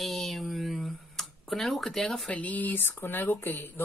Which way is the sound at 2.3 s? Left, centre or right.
Left.